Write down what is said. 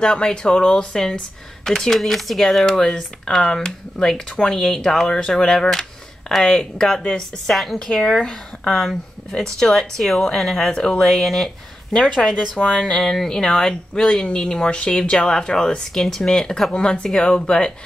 Out my total, since the two of these together was like $28 or whatever. I got this Satin Care. It's Gillette too, and it has Olay in it. Never tried this one, and you know, I really didn't need any more shave gel after all the Skintimate a couple months ago, but